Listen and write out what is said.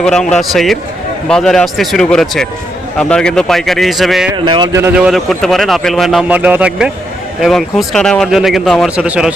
চট্টগ্রাম রাজশাহীর বাজারে আসতে শুরু করেছে। আপনারা কিন্তু পাইকারি হিসেবে নেওয়ার জন্য যোগাযোগ করতে পারেন, আপেল ভাইয়ের নাম্বার দেওয়া থাকবে এবং খুচরা নেওয়ার জন্য কিন্তু আমার সাথে সরাসরি।